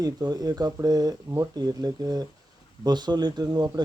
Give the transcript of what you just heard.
તો એક આપણે મોટી એટલે કે 200 લીટરનું આપણે.